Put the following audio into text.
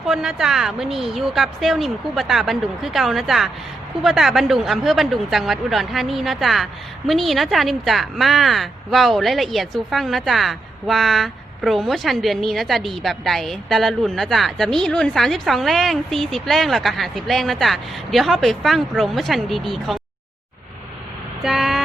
คนนะจ้ามื้อนี้อยู่กับเซลล์นิ่มคูบตาบันดุงคือเก่านะจ้าคูบตาบันดุงอำเภอบันดุงจังหวัดอุดรธานีนะจ้ามื้อนี้นะจ้านิ่มจะมาเว้ารายละเอียดสู่ฟังนะจ้าว่าโปรโมชั่นเดือนนี้นะจ้าดีแบบใด แต่ละรุ่นนะจ้าจะมีรุ่น 32 แรง 40 แรงแล้วก็50 แรงนะจ้าเดี๋ยวเราไปฟังโปรโมชั่นดีๆของ จ้า